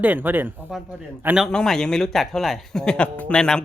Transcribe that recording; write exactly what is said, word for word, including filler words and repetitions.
เด่นพ่อเด่น อ๋อบ้านพ่อเด่น อันน้องน้องใหม่ยังไม่รู้จักเท่าไหร่ โอ้ แนะนำ